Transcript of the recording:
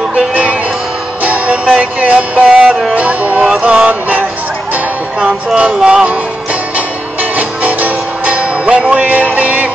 Believe and make it better for the next who comes along. And when we leave.